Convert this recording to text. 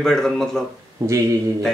बैठदन मतलब। जी, जी, जी, जी।